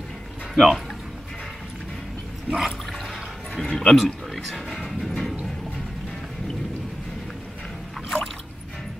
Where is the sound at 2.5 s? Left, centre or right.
Centre.